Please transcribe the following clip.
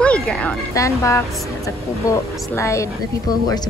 Playground. Sandbox, it's a kubo, slide. The people who are